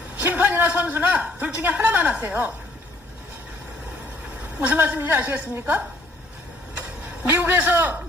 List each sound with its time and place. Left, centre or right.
0.2 s a sound: right
1.6 s a woman's voice: right
4.6 s a woman's voice: right
7.3 s a woman's voice: right